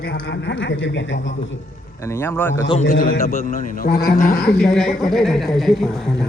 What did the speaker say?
ท่านจะมีแต่ความสุข อันนี้ย่ำร้อยกระทงก็จะเป็นตะเบิงเนาะนี่เนาะ ปรารถนาสิ่งใดก็จะได้ดังใจที่ปรารถนา